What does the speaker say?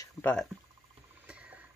But